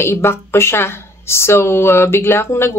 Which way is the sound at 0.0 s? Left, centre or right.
Left.